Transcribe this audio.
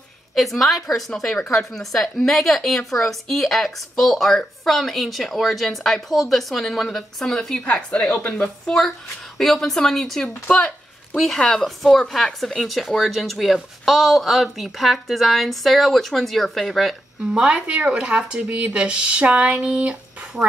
Is my personal favorite card from the set, Mega Ampharos EX Full Art from Ancient Origins. I pulled this one in some of the few packs that I opened before we opened some on YouTube, but we have 4 packs of Ancient Origins. We have all of the pack designs. Sarah, which one's your favorite? My favorite would have to be the shiny